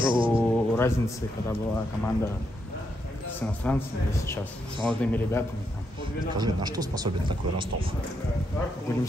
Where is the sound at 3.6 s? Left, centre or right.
Centre.